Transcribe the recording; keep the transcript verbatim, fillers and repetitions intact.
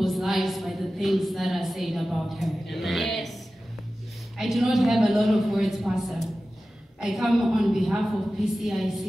Lives by the things that are said about her. Yes. I do not have a lot of words, Pastor. I come on behalf of P C I C.